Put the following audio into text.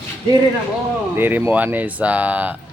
Diri na mo. Diri mo ani sa.